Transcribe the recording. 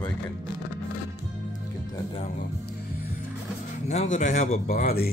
I can get that down low. Now that I have a body,